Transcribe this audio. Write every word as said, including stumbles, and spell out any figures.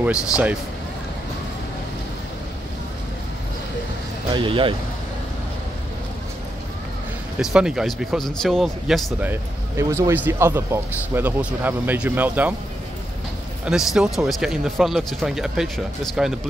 It's safe. Ay, ay, ay. It's funny, guys, because until yesterday, it was always the other box where the horse would have a major meltdown. And there's still tourists getting in the front look to try and get a picture. This guy in the blue.